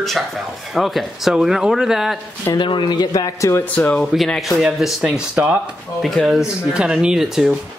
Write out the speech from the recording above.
Check valve. Okay, so we're going to order that, and then we're going to get back to it so we can actually have this thing stop, because you kind of need it to.